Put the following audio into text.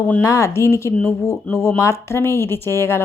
ఉన్నా దీనికి నువ్వు మాత్రమే ఇది చేయగలవు.